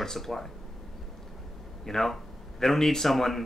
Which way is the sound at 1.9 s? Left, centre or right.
Centre.